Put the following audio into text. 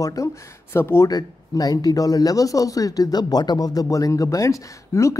Bottom support at $90 levels also. It is the bottom of the Bollinger Bands. Look